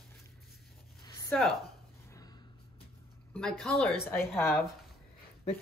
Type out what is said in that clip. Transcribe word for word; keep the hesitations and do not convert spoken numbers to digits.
So my colors, I have